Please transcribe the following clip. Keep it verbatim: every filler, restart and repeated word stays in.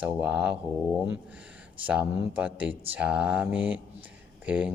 สวาโหม สัมปติชามิ เพ่ง